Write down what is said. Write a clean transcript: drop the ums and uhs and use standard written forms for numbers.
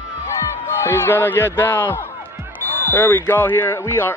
He's gonna get down. There we go here. We are